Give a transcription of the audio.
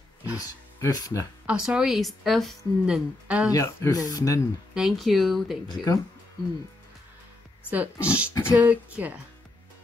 Is öffnen. Oh, sorry, it's öffnen. Ja, öffnen. Thank you, thank you. Welcome. So Stöcke.